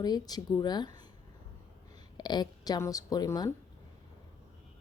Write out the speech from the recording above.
মরিচ গুঁড়া 1 চামচ পরিমাণ।